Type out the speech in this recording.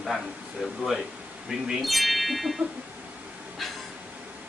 นั่งเสริมด้วยวิงวิง